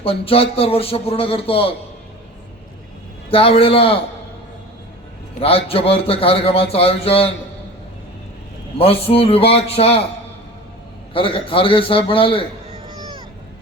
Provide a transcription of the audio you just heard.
75 वर्ष पूर्ण करतो आहोत, त्यावेळेला राज्यभर कार्यक्रमाचं आयोजन महसूल विभाग शाह खारगे साहेब म्हणाले.